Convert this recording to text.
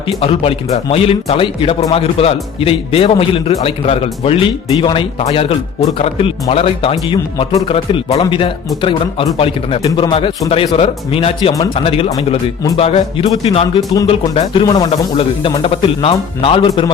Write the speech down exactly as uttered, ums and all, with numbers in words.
அருள் பாலிக்கின்றார். மயிலின் தலை இடப்புறமாக இருப்பதால் இதை தேவமயில் என்று அழைக்கின்றார்கள். வள்ளி தெய்வானை தாயார்கள் ஒரு கரத்தில் மலரை தாங்கியும் மற்றொரு கரத்தில் வலம்பித முத்திரையுடன் அருள் பாலிக்கின்றனர். தென்புறமாக சுந்தரேஸ்வரர், மீனாட்சி அம்மன் சன்னதிகள் அமைந்துள்ளது. முன்பாக இருபத்தி நான்கு தூண்கள் கொண்ட திருமண மண்டபம் உள்ளது. இந்த மண்டபத்தில் நாம் நால்வர் பெரும.